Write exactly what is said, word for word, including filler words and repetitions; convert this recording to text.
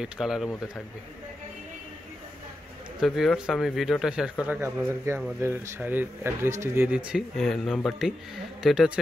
কালারের মধ্যে থাকবে। তো ভিউয়ার্স, আমি ভিডিওটা শেষ করার আগে আপনাদেরকে আমাদের শাড়ির অ্যাড্রেসটি দিয়ে দিচ্ছি, নাম্বারটি। তো এটা হচ্ছে।